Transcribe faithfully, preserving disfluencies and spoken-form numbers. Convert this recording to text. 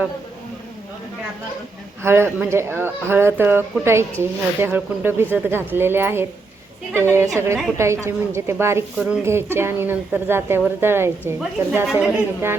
हळ म्हणजे हळद कुटायची. ते हळकुंड भिजत घातलेले आहेत, ते सगळे कुटायचे, म्हणजे ते बारीक करून घ्यायचे आणि नंतर जात्यावर दळायचे. तर जात्यावर.